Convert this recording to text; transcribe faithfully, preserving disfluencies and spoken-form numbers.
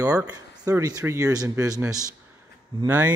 York, thirty-three years in business, nine.